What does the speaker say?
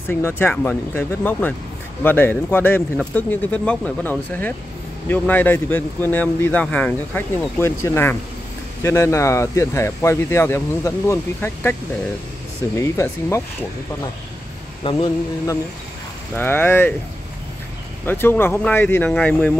Sinh nó chạm vào những cái vết mốc này và để đến qua đêm thì lập tức những cái vết mốc này bắt đầu nó sẽ hết. Như hôm nay đây thì bên quên em đi giao hàng cho khách nhưng mà quên chưa làm, cho nên là tiện thể quay video thì em hướng dẫn luôn quý khách cách để xử lý vệ sinh mốc của cái con này. Làm luôn Lâm nhé. Đấy. Nói chung là hôm nay thì là ngày 11.